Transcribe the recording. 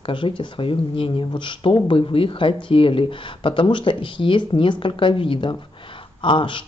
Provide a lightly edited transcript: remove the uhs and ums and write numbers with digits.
Скажите свое мнение, вот что бы вы хотели, потому что их есть несколько видов. А